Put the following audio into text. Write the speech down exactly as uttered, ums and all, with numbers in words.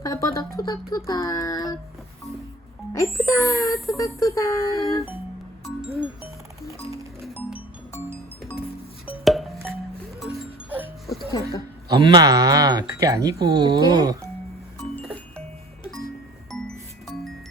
발바닥 토닥토닥. 아, 이쁘다. 토닥토닥. 어떻게 할까? 엄마, 그게 아니고.